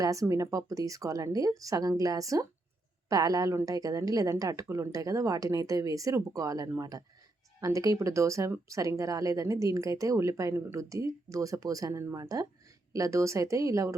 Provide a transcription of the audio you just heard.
Glass మినపప్పు తీసుకోవాలండి. సగం గ్లాసు పేలాలు ఉంటాయి కదండి, లేదంటే అటుకులు ఉంటాయి కదా, వాటిని అయితే వేసి రుబ్బుకోవాలన్నమాట. అందుకే ఇప్పుడు దోశ సరిగ్గా రాలేదని దీనికైతే ఉల్లిపాయను రుద్ది దోశ పోసానమాట. ఇలా దోశ అయితే ఇలా.